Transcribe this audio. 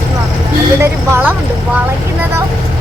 ഇവിടെ ഒരു വളവുണ്ട്, വളയ്ക്കുന്നതോ.